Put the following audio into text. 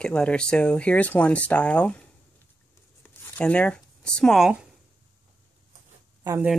Letters. So here's one style, and they're small. They're